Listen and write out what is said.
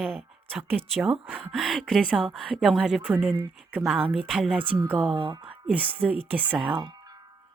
적겠죠. 그래서 영화를 보는 그 마음이 달라진 거일 수도 있겠어요.